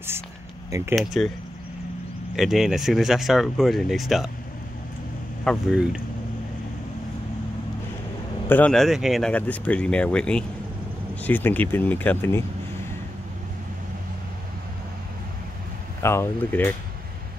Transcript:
And canter. And then as soon as I start recording, they stop. How rude. But on the other hand, I got this pretty mare with me. She's been keeping me company. Oh, look at her.